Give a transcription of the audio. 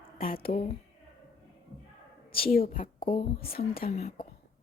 나도 치유받고 성장하고.